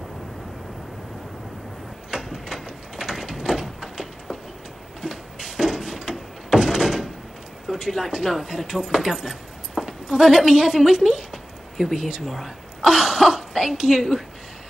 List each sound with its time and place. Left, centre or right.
2.2 s sliding door: centre
3.9 s a sound: centre
6.5 s door: centre
7.7 s a sound: right
8.2 s a woman's voice: centre
12.2 s speech: centre
12.8 s speech: centre